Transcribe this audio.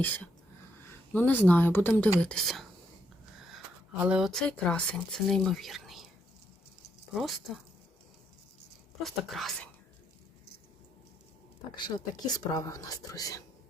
Ну, не знаю, будемо дивитися. Але оцей красень — це неймовірний. Просто, просто красень. Так що такі справи у нас, друзі.